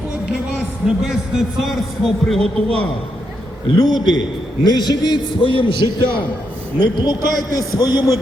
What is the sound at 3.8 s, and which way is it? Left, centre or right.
A man's voice, left.